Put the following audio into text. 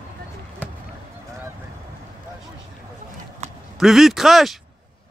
Plus vite, crèche.